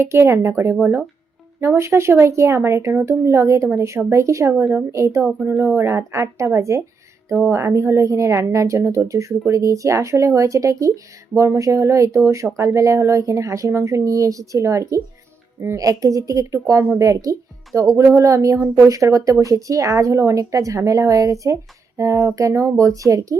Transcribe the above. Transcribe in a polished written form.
কে রান্না করে বলো? নমস্কার সবাইকে, আমার একটা নতুন ব্লগে তোমাদের সবাইকে স্বাগতম। এই তো এখন হলো রাত 8টা বাজে। তো আমি হলো এখানে রান্নার জন্য তোড়জোড় শুরু করে দিয়েছি। আসলে হয়েছেটা কি, বরমশাই হলো এই তো সকালবেলায় হলো এখানে হাঁসের মাংস নিয়ে এসেছিলো আর কি, 1 কেজির থেকে একটু কম হবে আর কি। তো ওগুলো হলো আমি এখন পরিষ্কার করতে বসেছি। আজ হলো অনেকটা ঝামেলা হয়ে গেছে, কেন বলছি আর কি।